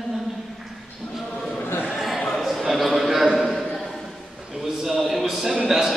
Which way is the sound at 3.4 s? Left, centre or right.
Centre.